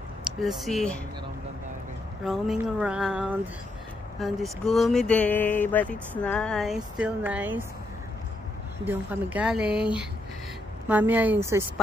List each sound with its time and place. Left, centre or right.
0.2 s speech: centre
2.2 s speech: centre
8.8 s speech: centre